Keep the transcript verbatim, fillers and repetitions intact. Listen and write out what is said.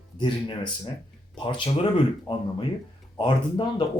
Derinlemesine, parçalara bölüp anlamayı, ardından da o